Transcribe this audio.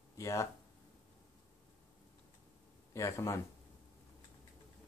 Yeah? Yeah, come on.